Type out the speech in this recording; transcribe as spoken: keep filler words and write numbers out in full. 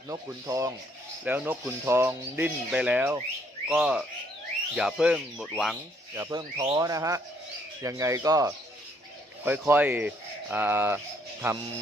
นกขุนทอง แล้วนกขุนทองดิ้นไปแล้ว ก็ อย่าเพิ่งหมดหวัง อย่าเพิ่งท้อนะฮะ ยังไงก็ ค่อยๆอ่าทำ